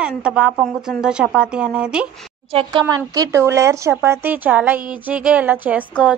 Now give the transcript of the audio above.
ఎంత బాగా పొంగుతుందో చపాతీ అనేది. చక్క మనకి 2 లేయర్ చపాతీ చాలా ఈజీగా ఇలా చేసుకోవచ్చు.